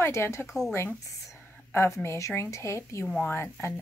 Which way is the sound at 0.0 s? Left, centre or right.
Left.